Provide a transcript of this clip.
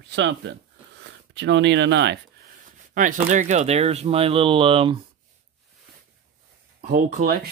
Something. But you don't need a knife. All right, so there you go. There's my little whole collection.